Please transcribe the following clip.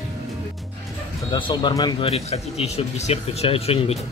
Подошел бармен, говорит, хотите еще к десерту, чаю, что-нибудь?